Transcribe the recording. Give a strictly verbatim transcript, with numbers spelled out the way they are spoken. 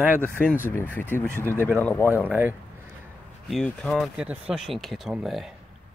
Now the fins have been fitted, which they've been on a while now, you can't get a flushing kit on there.